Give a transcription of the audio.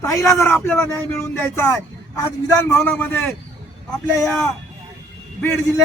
ताईला जर आपल्याला न्याय मिळवून द्यायचा आहे, आज विधान भवनामध्ये आपल्या या बीड जिल्ह्यात.